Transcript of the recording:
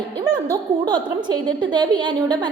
ഇവളെന്തോ കൂടോത്രം ചെയ്തിട്ട് ദേവയാനിയുടെ